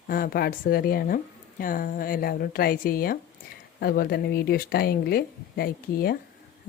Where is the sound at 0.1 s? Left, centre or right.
Left.